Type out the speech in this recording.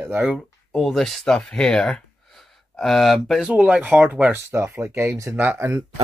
Though, all this stuff here, but it's all like hardware stuff, like games and that. And